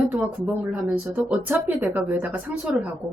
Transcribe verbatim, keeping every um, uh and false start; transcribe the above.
동안 군복무를 하면서도 어차피 내가 위에다가 상소를 하고.